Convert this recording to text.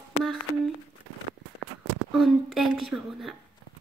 Machen. Und endlich mal ohne.